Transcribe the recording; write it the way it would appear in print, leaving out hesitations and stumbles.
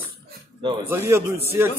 Заведует секцией.